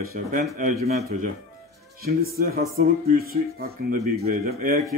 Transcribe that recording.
Arkadaşlar, ben Ercüment Hoca. Şimdi size hastalık büyüsü hakkında bilgi vereceğim. Eğer ki